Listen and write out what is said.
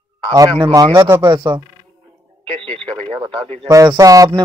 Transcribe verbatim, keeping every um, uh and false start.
आपने मांगा था पैसा। किस चीज का भैया बता दीजिए। पैसा आपने।